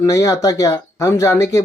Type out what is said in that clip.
नहीं आता क्या? हम जाने के.